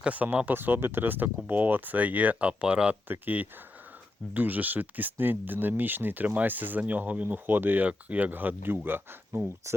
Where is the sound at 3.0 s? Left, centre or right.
Right.